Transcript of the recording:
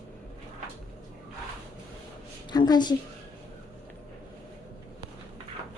한 칸씩.